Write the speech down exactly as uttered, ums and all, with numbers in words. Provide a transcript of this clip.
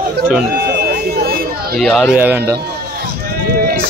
చూడండి, ఇది ఆరు యాభై అంట.